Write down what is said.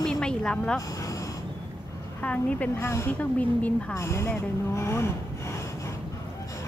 บินมาอีกลำแล้ว ทางนี้เป็นทางที่เครื่องบินบินผ่านแน่ๆเลยนู้น